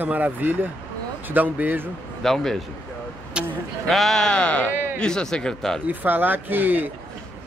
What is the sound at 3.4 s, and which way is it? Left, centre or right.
Vehicle, centre.